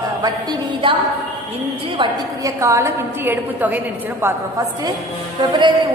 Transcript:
வட்டி வீதம் இன்று வட்டிக்குரிய காலம் இன்று எடுப்பு தொகை நினைச்சு பார்க்கிறோம். ஃபர்ஸ்ட் பிப்ரவரி.